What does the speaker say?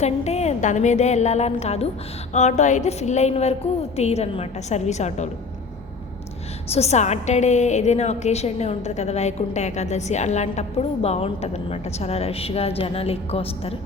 ఎందుకంటే దాని మీదే వెళ్ళాలని కాదు, ఆటో అయితే ఫిల్ అయిన వరకు తీయరనమాట సర్వీస్ ఆటోలు. సో సాటర్డే ఏదైనా ఒకేషన్ డే ఉంటుంది కదా, వైకుంఠ ఏకాదశి, అలాంటప్పుడు బాగుంటుంది అనమాట. చాలా రష్గా జనాలు ఎక్కువ వస్తారు.